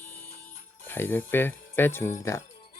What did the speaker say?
다이를 빼줍니다.